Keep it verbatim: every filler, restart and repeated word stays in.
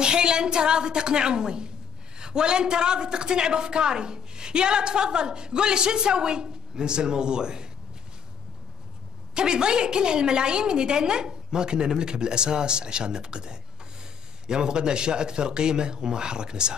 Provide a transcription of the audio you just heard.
الحين لا انت راضي تقنع أمي ولا انت راضي تقتنع بافكاري. يلا تفضل قول لي شو نسوي؟ ننسى الموضوع. تبي تضيع كل هالملايين من يدينا؟ ما كنا نملكها بالأساس عشان نفقدها. ياما فقدنا أشياء أكثر قيمة وما حركنا ساكن.